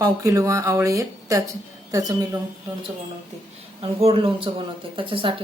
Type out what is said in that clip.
पाव किलो आवळे आहेत, त्याचं मी लोणचं बनवते आणि गोड लोणचं बनवते. त्याच्यासाठी.